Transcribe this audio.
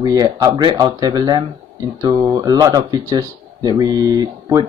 We upgrade our table lamp into a lot of features that we put.